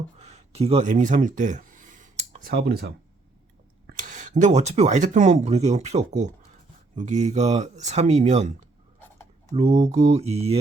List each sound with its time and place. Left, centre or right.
0.2 s a sound: right
3.8 s speech: right
9.0 s writing: centre
9.6 s speech: right